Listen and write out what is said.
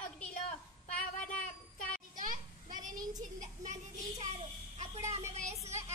1లో పావన కాదితో మరణించారు. అప్పుడు ఆమె వయసు.